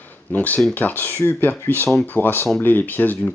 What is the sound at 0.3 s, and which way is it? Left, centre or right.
Speech, left.